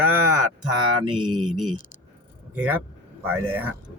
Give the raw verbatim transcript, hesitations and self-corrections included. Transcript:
ราษฎร์ธานีนี่ โอเคครับ ไปเลยฮะ